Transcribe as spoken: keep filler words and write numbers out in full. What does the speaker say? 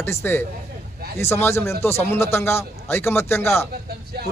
పాటిస్తే ఈ సమాజం ఎంతో సమున్నతంగా, ఐకమత్యంగా.